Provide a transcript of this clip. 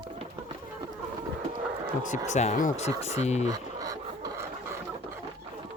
63 64.